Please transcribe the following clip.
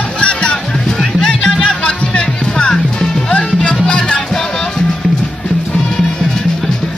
Kple aɖaŋu. Ne nyanya ŋɔtimevi koa, woli kple aɖaŋu xoxo.